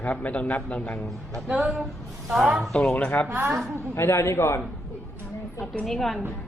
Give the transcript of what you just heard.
ครับ ไม่ต้องนับดังๆนับ หนึ่งสอง ตกลงนะครับ สาม ให้ได้นี่ก่อน เอาตัวนี้ก่อน